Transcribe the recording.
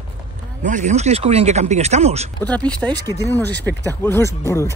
No, queremos que descubrir en qué camping estamos. Otra pista es que tiene unos espectáculos brutales.